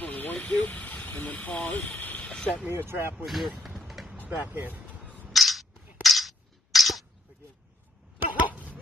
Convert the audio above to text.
1, 2, and then pause. Set me a trap with your backhand. Again.